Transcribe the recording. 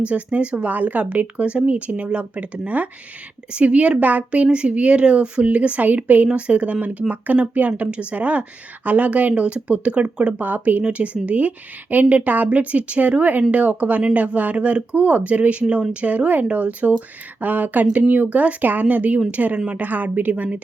వస్తున్నాయి. సో వాళ్ళకి అప్డేట్ కోసం ఈ చిన్న వ్లాగ్ పెడుతున్నా. Severe back pain, severe ఫుల్గా సైడ్ పెయిన్ వస్తుంది కదా మనకి, మక్క నొప్పి అంటాం చూసారా, అలాగా. అండ్ ఆల్సో పొత్తు కడుపు కూడా బాగా పెయిన్ వచ్చేసింది. అండ్ టాబ్లెట్స్ ఇచ్చారు. అండ్ ఒక 1.5 అవర్ వరకు అబ్జర్వేషన్లో ఉంచారు. అండ్ ఆల్సో కంటిన్యూగా స్కాన్ అది ఉంచారనమాట, హార్ట్ బీట్ ఇవన్నీ.